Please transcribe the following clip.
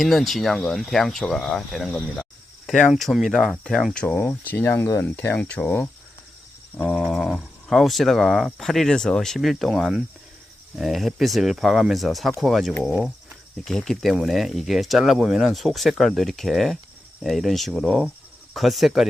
있는 진양근 태양초가 되는 겁니다. 태양초입니다. 태양초, 진양근 태양초. 하우스에다가 8일에서 10일 동안 햇빛을 봐가면서 삭혀 가지고 이렇게 했기 때문에 이게 잘라보면은 속 색깔도 이렇게 이런 식으로 겉 색깔이.